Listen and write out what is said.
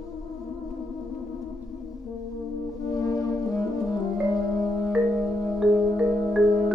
(no speech)